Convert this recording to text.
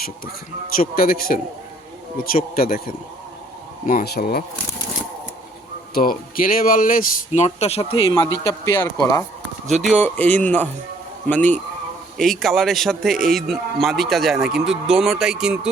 দেখেন চোখটা দেখছেন, চোখটা দেখেন মাশাআল্লাহ। তো গেরে বারলেস নটটার সাথে এই মাদিটা পেয়ার করা, যদিও এই মানে এই কালারের সাথে এই মাদিটা যায় না, কিন্তু দোনোটাই কিন্তু।